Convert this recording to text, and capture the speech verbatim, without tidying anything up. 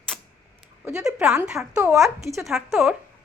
ও যদি প্রাণ থাকতো, ও আর কিছু থাকতো ওর।